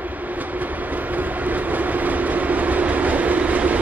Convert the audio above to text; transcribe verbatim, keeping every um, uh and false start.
(no speech)